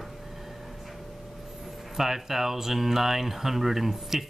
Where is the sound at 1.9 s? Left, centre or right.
Centre.